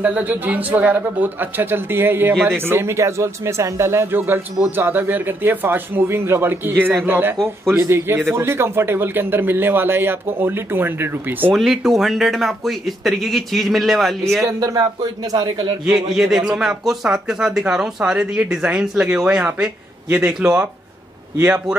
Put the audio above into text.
Sandal है जो jeans वगैरह पे बहुत अच्छा चलती है। ये हमारी सेमी कैजुअल्स में सैंडल है जो गर्ल्स बहुत ज्यादा वेयर करती है, फास्ट मूविंग रबड़ की ये देख लो आपको फुल, ये देखिए फुल्ली कंफर्टेबल के अंदर मिलने वाला है ये आपको only 200 rupees. Only 200 में आपको इस तरीके की चीज मिलने वाली है। इसके अंदर मैं आपको इतने सारे कलर ये देख लो, मैं आपको साथ के साथ दिखा रहा हूँ, सारे ये डिजाइन लगे हुए हैं यहाँ पे। ये देख लो आप, ये आप पूरा।